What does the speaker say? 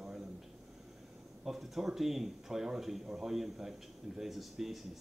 Ireland. Of the 13 priority or high impact invasive species